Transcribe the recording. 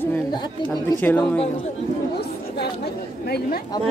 2 кило мегирам.